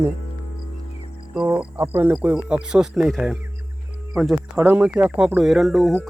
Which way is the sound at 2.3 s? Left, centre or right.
Centre.